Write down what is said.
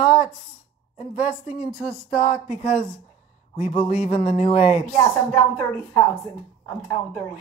Nuts investing into a stock because we believe in the new apes. Yes, I'm down 30,000. I'm down 30.